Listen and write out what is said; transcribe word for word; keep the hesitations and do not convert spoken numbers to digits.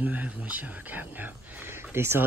I have my shower cap now. They saw.